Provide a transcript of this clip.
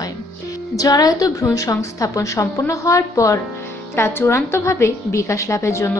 জরায়ুতে ভ্রূণ সংস্থাপন সম্পন্ন হওয়ার পর তা চূড়ান্তভাবে বিকাশ লাভের জন্য।